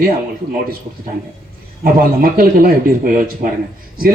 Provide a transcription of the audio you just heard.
அவங்களுக்கு நோட்டீஸ் கொடுத்துட்டாங்க. அப்போ அந்த மக்களுக்கெல்லாம் எப்படி இருக்கும் யோசிச்சு பாருங்கள். சில.